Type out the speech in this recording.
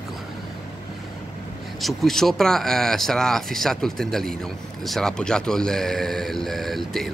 Su cui sopra sarà fissato il tendalino, sarà appoggiato il telo.